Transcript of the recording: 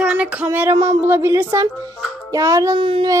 Tane kameraman bulabilirsem yarın ve